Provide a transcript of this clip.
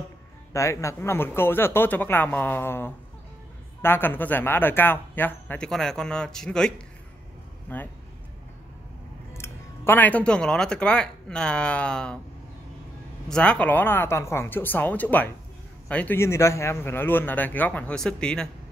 Đấy là cũng là một cơ hội rất là tốt cho bác nào mà đang cần con giải mã đời cao nhá. Đấy thì con này là con 9GX. Đấy. Con này thông thường của nó là tất các bác ấy, là giá của nó là toàn khoảng 1,6 triệu, 1,7 triệu. Đấy, tuy nhiên thì đây em phải nói luôn là đây cái góc này hơi sứt tí này.